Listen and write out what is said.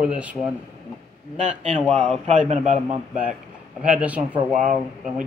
This one, not in a while. It's probably been about a month back. I've had this one for a while, and we